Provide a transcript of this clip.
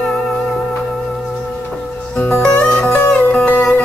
(no speech)